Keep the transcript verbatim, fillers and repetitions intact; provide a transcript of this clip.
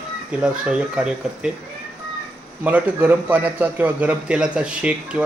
तिला सहकार्य करते. मला वाटतं गरम पाण्याचा किंवा गरम तेलाचा शेक किंवा.